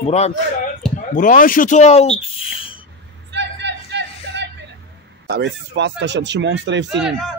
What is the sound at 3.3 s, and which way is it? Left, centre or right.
Vehicle, right.